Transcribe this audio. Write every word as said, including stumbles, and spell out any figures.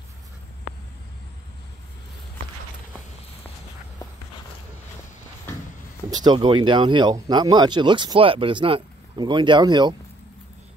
I'm still going downhill. Not much. It looks flat, but it's not. I'm going downhill.